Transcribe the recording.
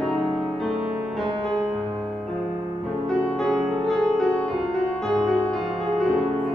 (no speech)